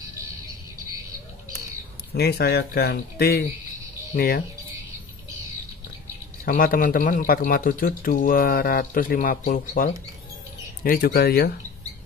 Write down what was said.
Ini saya ganti ini ya. Sama teman-teman, 4,7 250 volt. Ini juga ya.